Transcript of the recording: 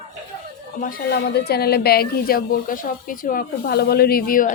মাশাআল্লাহ, আমাদের চ্যানেলে ব্যাগ, হিজাব, বোরকা সব কিছু খুব ভালো ভালো রিভিউ।